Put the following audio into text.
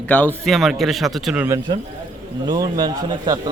গাউসিয়া মার্কেটের সাথে হচ্ছে নূর ম্যানশন, নূর ম্যানশনের চারতলা।